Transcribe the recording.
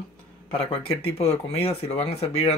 Para cualquier tipo de comida, si lo van a servir.